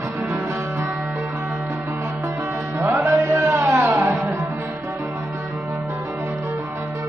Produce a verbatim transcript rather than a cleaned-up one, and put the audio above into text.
Hola, mira.